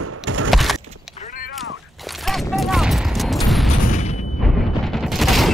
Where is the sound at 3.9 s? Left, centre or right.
Left.